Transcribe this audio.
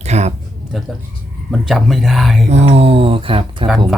ครับ แต่ก็มันจำไม่ได้ อ๋อครับครับผม